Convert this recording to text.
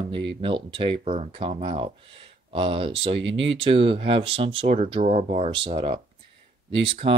The Milton taper and come out. So you need to have some sort of drawbar set up. These come